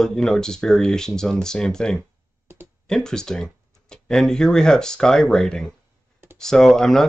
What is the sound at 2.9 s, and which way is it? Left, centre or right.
Speech, centre.